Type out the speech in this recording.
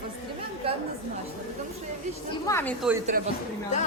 Стремянка однозначно, потому что я вечно. І мамі тої треба стремянку.